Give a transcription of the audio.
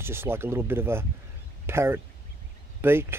Just like a little bit of a parrot beak.